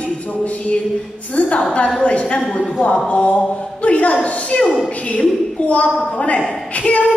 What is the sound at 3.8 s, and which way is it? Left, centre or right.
Speech, left.